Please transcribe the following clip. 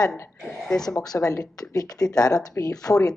Det som också är väldigt viktigt är att vi får inte